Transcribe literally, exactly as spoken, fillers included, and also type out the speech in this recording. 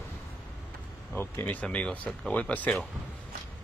Ok, mis amigos, se acabó el paseo.